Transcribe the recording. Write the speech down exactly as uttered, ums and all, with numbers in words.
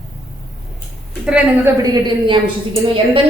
ഇത്രയും നിങ്ങൾക്ക് പിടികിട്ടിയെന്ന് ഞാൻ വിശ്വസിക്കുന്നു. എന്തെങ്കിലും.